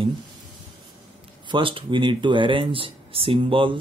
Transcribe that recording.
First we need to arrange symbol.